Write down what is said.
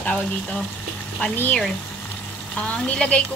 Tawag dito, paneer. Ang nilagay ko